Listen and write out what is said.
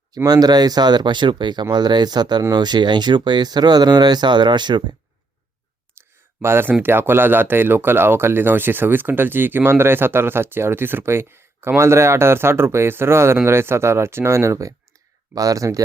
किमान दर आहे 6500 रुपये, कमाल दर आहे 7980 रुपये, सर्वसाधारण दर आहे 6800 रुपये. बाजार समिती अकोला जात आहे लोकल आवक आली 926 क्विंटलची. किमान दर आहे 7738 रुपये, कमाल दर आहे 8060 रुपये, सर्वसाधारण दर आहे 7899 रुपये. बाजार समिती.